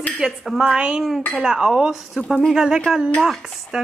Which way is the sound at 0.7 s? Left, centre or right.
Centre.